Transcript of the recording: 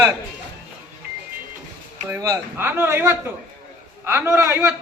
650, 650.